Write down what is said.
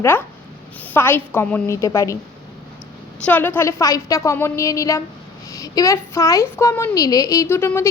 আমরা 5 কমন নিতে পারি। চলো তাহলে 5টা কমন নিয়ে নিলাম। এবার 5 কমন নিলে এই দুটোর মধ্যে।